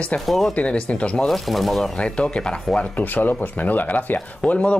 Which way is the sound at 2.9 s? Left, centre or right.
Left.